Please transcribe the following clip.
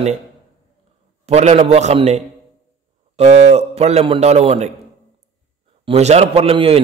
Ne problème la boo xam ne problème bu ndaw la woon rek, muy genre problème yooyu.